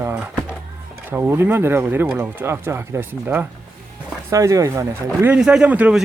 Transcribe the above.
자, 오르면 내려가고 내려오려고 쫙쫙 기다렸습니다. 사이즈가 이만해. 사이즈. 의원님 사이즈 한번 들어보시.